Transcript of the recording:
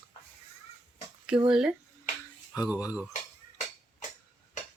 কি বললে? ভাগো ভাগো।